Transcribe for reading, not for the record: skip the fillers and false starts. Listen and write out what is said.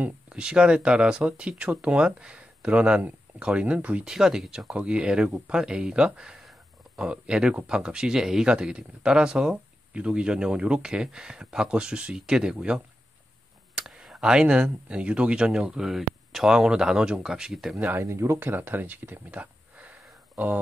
그 시간에 따라서 T초 동안 늘어난 거리는 VT가 되겠죠. 거기 L을 곱한 A가 L을 곱한 값이 이제 A가 되게 됩니다. 따라서 유도기전력은 이렇게 바꿔 쓸 수 있게 되고요. I는 유도기전력을 저항으로 나눠준 값이기 때문에 I는 이렇게 나타내지게 됩니다.